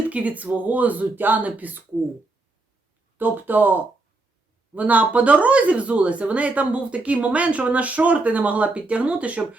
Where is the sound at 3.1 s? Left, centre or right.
Right.